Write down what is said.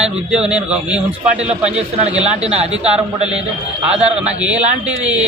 ఉద్యోగం నేను మీ మున్సిపాలిటీలో పనిచేస్తున్నాను, ఎలాంటి నా అధికారం కూడా లేదు, ఆధార్ నాకు ఎలాంటిది.